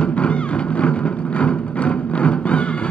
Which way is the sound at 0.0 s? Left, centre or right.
Left.